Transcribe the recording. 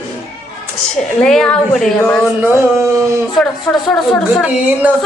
लय अवघड आहे या माणसाचं. सोडा सोडा सोडा सोडा सोडा.